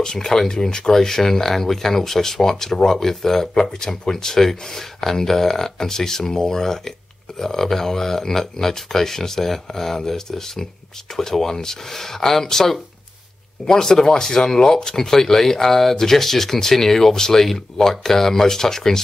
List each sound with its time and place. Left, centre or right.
0.0 s speech: centre
3.5 s speech: left